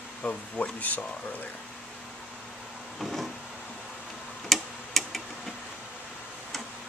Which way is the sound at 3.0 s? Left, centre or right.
Centre.